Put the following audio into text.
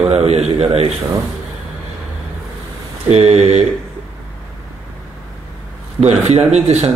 Ahora voy a llegar a eso, ¿no? Bueno, finalmente San